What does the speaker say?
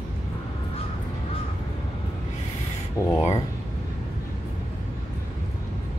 4.